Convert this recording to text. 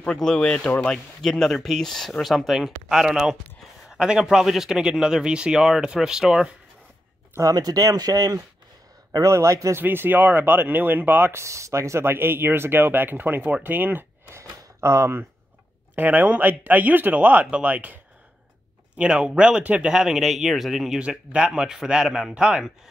Superglue it or, like, get another piece or something. I don't know. I think I'm probably just going to get another VCR at a thrift store. It's a damn shame. I really like this VCR. I bought it new in box, like I said, like 8 years ago, back in 2014. And I used it a lot, but, like, you know, relative to having it 8 years, I didn't use it that much for that amount of time.